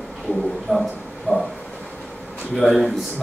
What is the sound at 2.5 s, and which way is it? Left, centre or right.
Speech, centre.